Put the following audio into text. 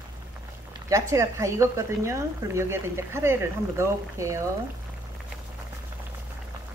야채가 다 익었거든요. 그럼 여기에다 이제 카레를 한번 넣어 볼게요.